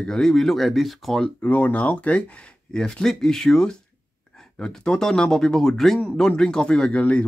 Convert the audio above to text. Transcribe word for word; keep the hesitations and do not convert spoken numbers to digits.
Regularly. We look at this call row now, okay? You have sleep issues. The total number of people who drink don't drink coffee regularly is